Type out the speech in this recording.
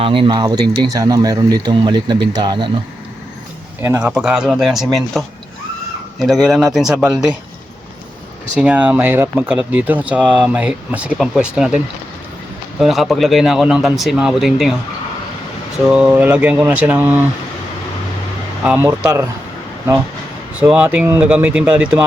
Hangin, mga kabutingting, sana mayroon ditong maliit na bintana, no. Ayan, nakapaghalo na tayo ng semento. Nilagay lang natin sa balde. Kasi nga mahirap magkalat dito at saka masikip ang pwesto natin. So nakapaglagay na ako ng tansi, mga kabutingting, oh. So lalagyan ko na siya ng mortar, no. So ang ating gagamitin pala dito, mga